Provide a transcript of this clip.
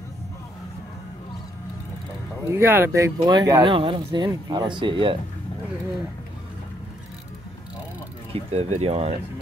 You got it, big boy. No, I don't see anything. I don't see it yet. Keep the video on it.